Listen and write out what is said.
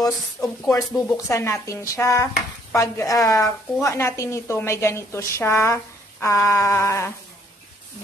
Of course, bubuksan natin siya. Pag kuha natin ito, may ganito siya.